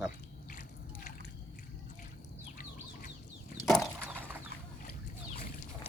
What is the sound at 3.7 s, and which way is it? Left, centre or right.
Chicken, centre.